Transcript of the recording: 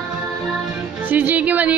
Si Jiggy.